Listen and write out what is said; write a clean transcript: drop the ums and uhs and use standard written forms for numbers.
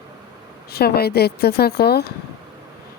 সবাই দেখতে থাকো।